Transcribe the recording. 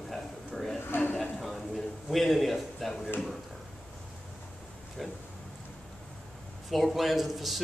Have to occur at that time, when and if that would ever occur. Okay. Floor plans of the facility.